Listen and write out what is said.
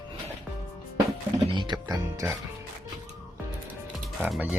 วันนี้กัปตันจะ พามาเยี่ยม